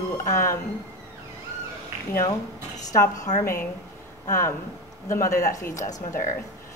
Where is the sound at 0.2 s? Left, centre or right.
Left.